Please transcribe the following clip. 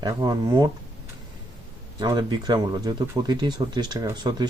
এখন মোট আমাদের বিক্রয় মূল্য, যেহেতু প্রতিটি 36 টাকা 36।